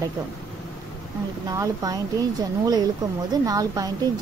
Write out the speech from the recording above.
கிடைக்கும். உங்களுக்கு 4 பாயிண்ட்டையும் நூலை இழுக்கும் போது 4 பாயிண்ட்டையும்.